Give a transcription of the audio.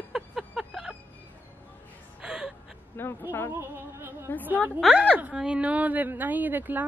No, por favor. That's not. Ah! I know the